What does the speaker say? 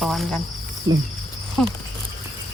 อนกัน นี่